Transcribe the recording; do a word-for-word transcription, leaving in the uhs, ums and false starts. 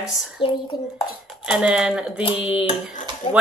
Here you can. And then the